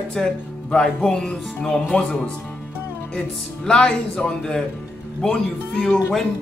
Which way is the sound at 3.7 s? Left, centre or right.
Centre.